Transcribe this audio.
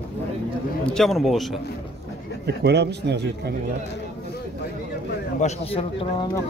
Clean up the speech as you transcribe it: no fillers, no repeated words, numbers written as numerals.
Necha buni bo'lishi? Ko'ramiz, ne yotgani bo'ladi. Boshqa so'rab turganim yo'q.